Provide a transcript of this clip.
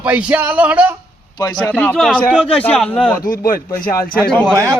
પૈસા આલો હડો. પૈસા તો ભત્રીજો આવતો જ હશે હાલ. બધું જ બોલ, પૈસા હાલશે. ભયા.